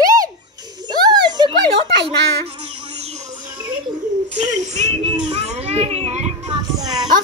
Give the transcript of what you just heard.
เออนึกว่ารถไถนา